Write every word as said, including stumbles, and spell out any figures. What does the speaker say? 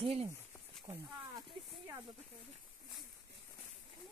Зелень. Прикольно. А, то есть не я одна такая.